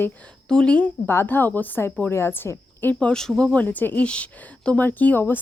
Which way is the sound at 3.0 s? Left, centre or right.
Centre.